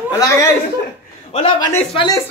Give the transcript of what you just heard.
Wala guys. Wala, panis, panis.